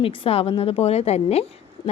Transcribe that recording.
Mix ആവുന്നത് പോലെ തന്നെ.